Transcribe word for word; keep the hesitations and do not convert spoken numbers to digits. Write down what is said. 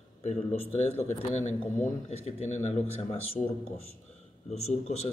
Pero los tres lo que tienen en común es que tienen algo que se llama surcos. Los surcos es